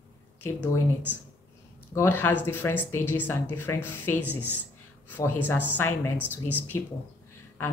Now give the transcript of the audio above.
Keep doing it. God has different stages and different phases for his assignments to his people. And